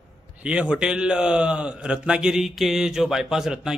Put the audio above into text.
ये होटल रत्नागिरी के जो बाईपास रत्नागिरी।